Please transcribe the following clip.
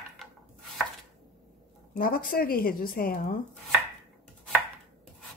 나박썰기 해주세요.